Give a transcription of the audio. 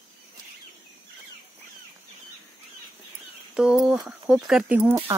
तो होप करती हूँ।